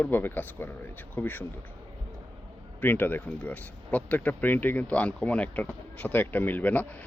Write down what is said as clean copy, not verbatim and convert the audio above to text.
সুন্দরভাবে কাজ করা রয়েছে, খুবই সুন্দর। প্রিন্টটা দেখুন ভিউয়ার্স, প্রত্যেকটা প্রিন্টে কিন্তু আনকমন, একটার সাথে একটা মিলবে না।